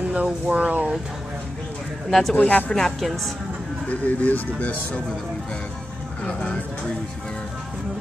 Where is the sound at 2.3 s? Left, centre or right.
Left.